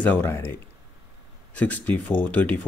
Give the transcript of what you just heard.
Is our array 64, 34.